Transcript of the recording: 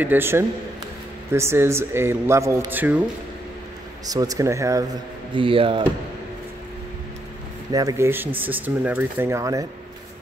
Edition. This is a level 2, so it's going to have the navigation system and everything on it.